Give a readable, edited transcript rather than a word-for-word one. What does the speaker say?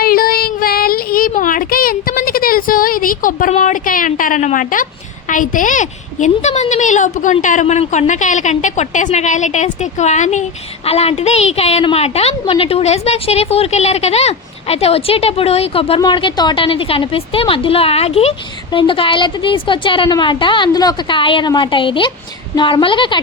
Doing well. ఈ మామిడికాయ ఎంతమందికి తెలుసు? ఇది కొబ్బరి మామిడికాయ అంటారనమాట. అయితే ఎంతమంది మీరు ఒప్పుకుంటారు మనం కొన్న కాయల కంటే కొట్టేసిన కాయలే టేస్ట్ ఎక్కువ అని? అలాంటిదే ఈ కాయ అనమాట. మొన్న 2 డేస్ బ్యాక్ షరీఫ్ ఊరికి వెళ్ళారు కదా, అయితే వచ్చేటప్పుడు ఈ కొబ్బరి మామిడికాయ తోట అనేది కనిపిస్తే మధ్యలో ఆగి 2 కాయలు అయితే తీసుకొచ్చారనమాట. అందులో ఒక కాయ అనమాట ఇది. నార్మల్గా కట్